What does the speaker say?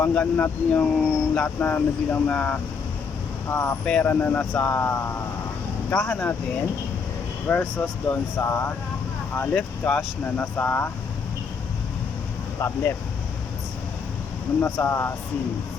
Banggaan natin yung lahat na nabilang na pera na nasa kaha natin versus doon sa left cash na nasa tablet, na nasa SIM.